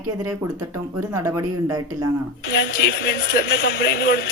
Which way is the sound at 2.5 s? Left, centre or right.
Left.